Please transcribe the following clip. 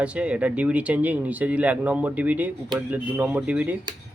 আছে। এটা DVD changing, নিচে দিলে 1 নম্বর ডিভিডি, উপরে দিলে 2 নম্বর ডিভিডি।